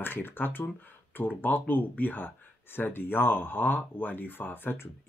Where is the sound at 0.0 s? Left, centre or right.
Left.